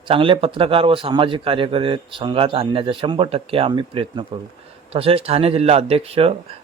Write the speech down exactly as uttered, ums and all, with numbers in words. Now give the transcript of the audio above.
चांगले पत्रकार व सामाजिक कार्यकर्ते संघात आणण्याचा शंभर टक्के आम्ही प्रयत्न करू. तसेच ठाणे जिल्हा अध्यक्ष.